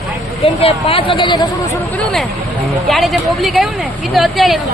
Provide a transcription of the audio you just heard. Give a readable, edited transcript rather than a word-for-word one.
કેમ કે 5 વાગે જે રસોડું શરૂ કર્યું ને ત્યારે જે પબ્લિક આવ્યું ને એ તો અત્યારે.